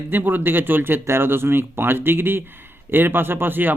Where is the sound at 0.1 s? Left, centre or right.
Right.